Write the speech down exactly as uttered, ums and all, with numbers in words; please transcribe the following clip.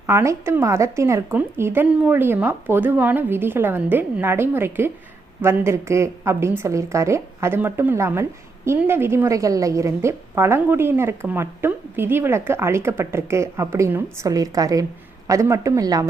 அனைத்து மதத்தினருக்கும் இதன் மூலியமாக பொதுவான விதிகளை வந்து நடைமுறைக்கு வந்திருக்கு அப்படின்னு சொல்லியிருக்காரு. அது மட்டும் இல்லாமல் இந்த விதிமுறைகளில் இருந்து பழங்குடியினருக்கு மட்டும் விதிவிலக்கு அளிக்கப்பட்டிருக்கு அப்படின்னும் சொல்லியிருக்காரு. அது மட்டும் இல்லாமல்.